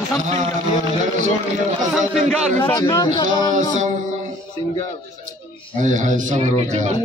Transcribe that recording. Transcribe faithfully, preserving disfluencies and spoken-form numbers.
ها دغه ځوان خاصم۔ هاي هاي، صبر وکړه۔